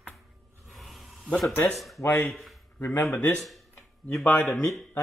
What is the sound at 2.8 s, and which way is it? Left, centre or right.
Speech, left.